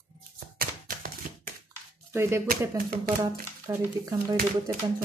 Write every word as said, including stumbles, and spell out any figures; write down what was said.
Doi de bâte pentru împărat. Clarificăm doi de bâte pentru